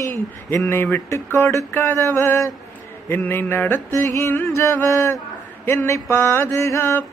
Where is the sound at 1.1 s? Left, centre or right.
Left.